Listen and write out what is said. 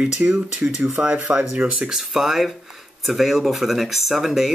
2-225-5065. It's available for the next 7 days.